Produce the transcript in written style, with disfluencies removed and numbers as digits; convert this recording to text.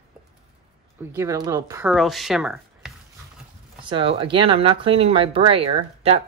We give it a little pearl shimmer. So again, I'm not cleaning my brayer. That